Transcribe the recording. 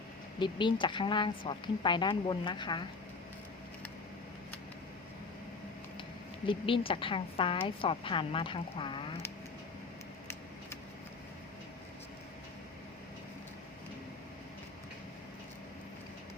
ริบบิ้นจากข้างล่างสอดขึ้นไปด้านบนนะคะ ริบบิ้นจากทางซ้ายสอดผ่านมาทางขวา